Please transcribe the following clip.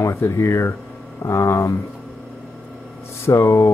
With it here. So.